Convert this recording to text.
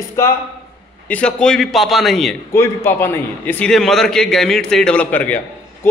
इसका कोई भी पापा नहीं है, कोई भी पापा नहीं है, ये सीधे मदर के गैमीट से ही डेवलप कर गया।